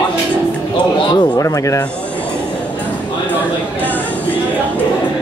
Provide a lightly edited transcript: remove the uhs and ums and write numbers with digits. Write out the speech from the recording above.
Ooh, what am I gonna...